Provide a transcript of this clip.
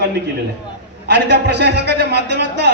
केलेलं आहे आणि त्या प्रशासकाच्या माध्यमातून.